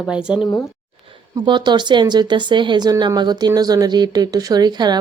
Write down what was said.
বাইজা নিমু। বতর চেঞ্জ হইতেছে, সেই জন্য আমাকে তিনজনেরই একটু একটু শরীর খারাপ।